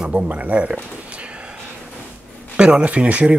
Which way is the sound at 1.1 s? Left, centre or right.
Right.